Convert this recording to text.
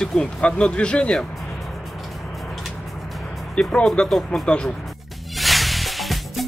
Секунд. Одно движение, и провод готов к монтажу.